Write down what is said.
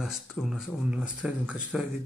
Una storia di un cacciatore di